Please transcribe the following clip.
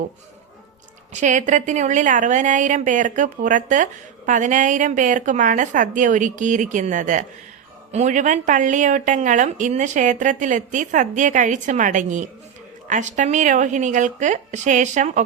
ക്ഷേത്രത്തിനുള്ളിൽ 60,000 പേർക്ക് പുറത്ത് 10,000 പേർക്കുമാണ് സദ്യ ഒരുക്കിയിരിക്കുന്നത്. മുഴുവൻ പള്ളിയോട്ടങ്ങളും ഇന്ന് ക്ഷേത്രത്തിലെത്തി സദ്യ കഴിച്ചു മടങ്ങി. അഷ്ടമി രോഹിണികൾക്ക് ശേഷം.